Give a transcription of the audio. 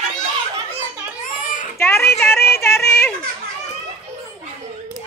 Cari, cari, cari.